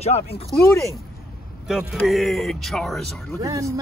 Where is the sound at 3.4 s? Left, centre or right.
Centre.